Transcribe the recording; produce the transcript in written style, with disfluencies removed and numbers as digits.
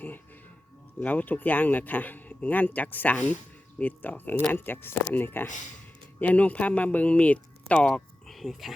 เราทุกอย่างนะคะงานจักสานมีดตอกงานจักสานนี่ค่ะ ยายนงพามาเบิงมีดตอกนี่ค่ะ